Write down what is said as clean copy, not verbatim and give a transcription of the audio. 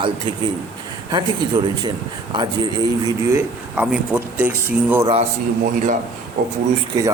থেকেই। হ্যাঁ, ঠিকই ধরেছেন। আজকের এই ভিডিওয়ে আমি প্রত্যেক সিংহ রাশির মহিলা ও পুরুষকে।